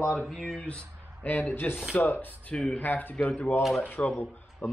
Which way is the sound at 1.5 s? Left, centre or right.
Left.